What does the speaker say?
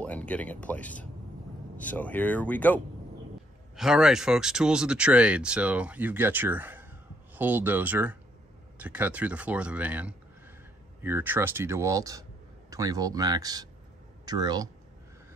And getting it placed. So here we go. All right, folks, tools of the trade. So you've got your holedozer to cut through the floor of the van, your trusty DeWalt 20 volt max drill.